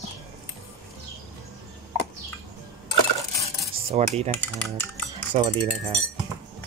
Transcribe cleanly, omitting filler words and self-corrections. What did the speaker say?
สวัสดีนะครับ สวัสดีนะครับ